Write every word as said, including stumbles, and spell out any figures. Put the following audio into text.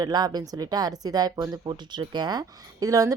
அப்படின்னு சொல்லிட்டு அரிசி தான் இப்போ வந்து போட்டுட்ருக்கேன். இதில் வந்து.